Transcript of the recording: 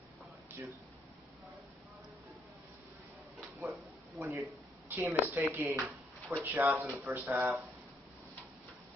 When your team is taking quick shots in the first half,